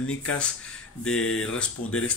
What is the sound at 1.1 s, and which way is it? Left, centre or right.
Speech, left.